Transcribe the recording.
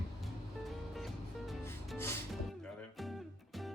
Got it.